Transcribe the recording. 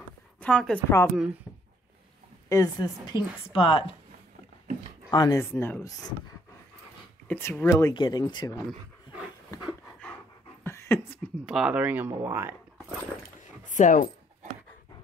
Tonka's problem is this pink spot on his nose. It's really getting to him. It's bothering him a lot. So